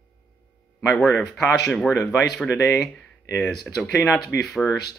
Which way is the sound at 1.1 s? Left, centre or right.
Centre.